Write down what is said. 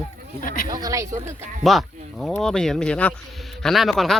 เขาก็ไลฟ์สดคือกัน บ่ อ๋อ ไม่เห็น ไม่เห็น เอ้า หันหน้ามาก่อนครับ